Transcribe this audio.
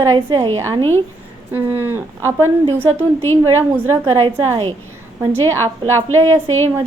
करायचे आहे आणि आपण दिवसातून 3 वेळा मुजरा करायचा आहे. म्हणजे आपल्या या सेवेमध्ये.